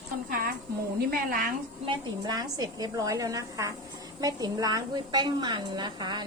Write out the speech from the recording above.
คนคะหมูนี่แม่ติ๋มล้างเสร็จเรียบร้อยแล้วนะคะ แม่ติ๋มล้างด้วยแป้งมันนะคะ